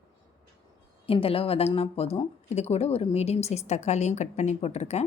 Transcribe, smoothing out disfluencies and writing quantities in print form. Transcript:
இந்தளவு வதங்கினா போதும். இது கூட ஒரு மீடியம் சைஸ் தக்காளியும் கட் பண்ணி போட்டிருக்கேன்.